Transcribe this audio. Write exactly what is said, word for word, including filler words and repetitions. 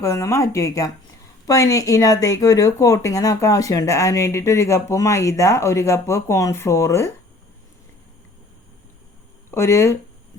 ഒന്ന് മാറ്റി വയ്ക്കാം. അപ്പോൾ അതിന് ഇതിനകത്തേക്ക് ഒരു കോട്ടിങ് നമുക്ക് ആവശ്യമുണ്ട്. അതിന് വേണ്ടിയിട്ട് ഒരു കപ്പ് മൈദ, ഒരു കപ്പ് കോൺഫ്ലോർ, ഒരു